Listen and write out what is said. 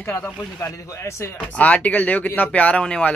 कराता हूँ, कुछ निकाले देखो ऐसे ऐसे, ये आर्टिकल देखो कितना देखो। प्यारा होने वाला।